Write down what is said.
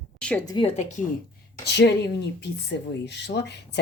Що дві отакі чарівні піци вийшло. Ця